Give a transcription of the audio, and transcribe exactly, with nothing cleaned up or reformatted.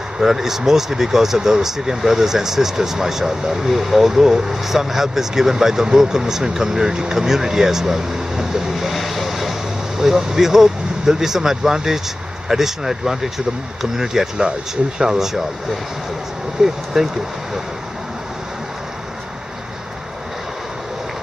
But it's mostly because of the Syrian brothers and sisters, mashallah. Yeah. Although some help is given by the local Muslim community, community as well. Alhamdulillah, mashallah. So we hope there'll be some advantage, additional advantage to the community at large. Inshallah. Inshallah. Yes. Okay, thank you.